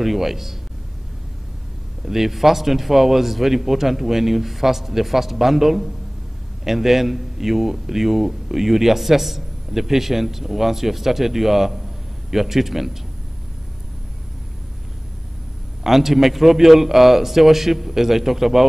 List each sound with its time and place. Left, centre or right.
0.0 s a man's voice: centre
2.0 s a man's voice: centre
15.8 s a man's voice: centre